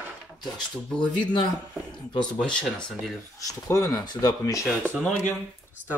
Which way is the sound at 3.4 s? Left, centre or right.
Left.